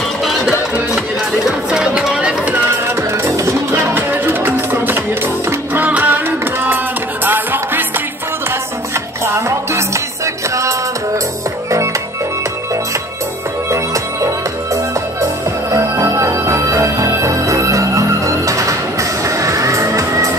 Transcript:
Pas d'avenir, allez dansons dans les flammes. Jour après jour tout s'empire, tout prendra le blâme. Alors puisqu'il faudra souffrir, cramant tout ce qui se crame.